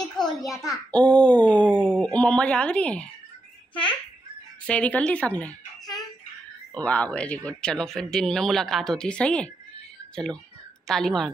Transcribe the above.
खोल लिया था। ओ मम्मा जाग रही है? हाँ। सैरी कर ली सबने? हाँ। वाह, वेरी गुड। चलो फिर दिन में मुलाकात होती है, सही है। चलो ताली मार।